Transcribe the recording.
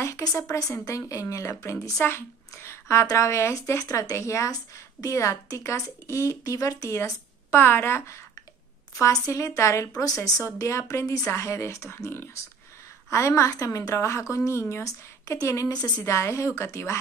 Que se presenten en el aprendizaje a través de estrategias didácticas y divertidas para facilitar el proceso de aprendizaje de estos niños. Además, también trabaja con niños que tienen necesidades educativas.